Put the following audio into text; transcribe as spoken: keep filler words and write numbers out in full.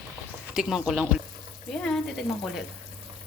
Tikman ko lang ulit. Ayan, titikman ko ulit.